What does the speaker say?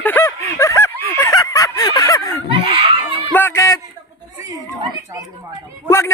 Bakit? Wag na.